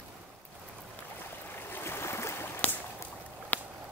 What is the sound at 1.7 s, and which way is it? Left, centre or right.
Boat, left.